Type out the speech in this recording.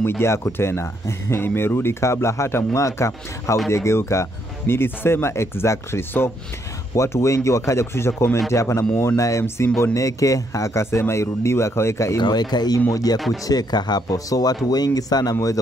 Mwijaku tena imerudi kabla hata mwaka haujageuka, nilisema exactly. So watu wengi wakaja kushusha comment hapa, namuona MC Mboneke akasema irudiwe, akaweka emoji ya kucheka hapo. So watu wengi sana wameweza.